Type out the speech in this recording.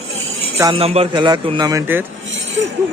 4 নম্বর খেলা টুর্নামেন্টের।